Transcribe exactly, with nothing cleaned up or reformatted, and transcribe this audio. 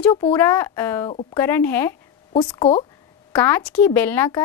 जो पूरा उपकरण है उसको कांच की बेलनाकार।